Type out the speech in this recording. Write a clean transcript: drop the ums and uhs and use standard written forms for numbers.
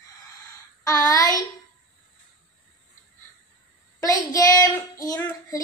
I play game in.